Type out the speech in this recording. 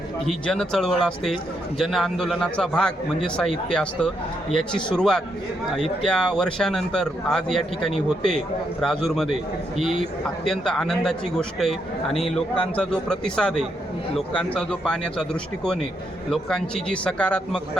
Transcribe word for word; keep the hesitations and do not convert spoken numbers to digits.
ही जनचळवळ असते, जन आंदोलनाचा भाग म्हणजे साहित्य असतं. याची सुरुवात इतक्या वर्षानंतर आज या ठिकाणी होते राजूरमध्ये, ही अत्यंत आनंदाची गोष्ट आहे. आणि लोकांचा जो प्रतिसाद आहे, लोकांचा जो पाहण्याचा दृष्टिकोन आहे, लोकांची जी सकारात्मकता.